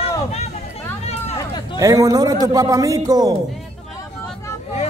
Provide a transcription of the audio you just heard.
En honor a tu papá Mico.